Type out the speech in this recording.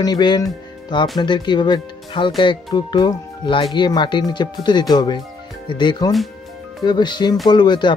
নেবেন। তো আপনাদের কীভাবে হালকা একটু একটু লাগিয়ে মাটির নিচে পুঁতে দিতে হবে। দেখুন কীভাবে সিম্পল ওয়েতে।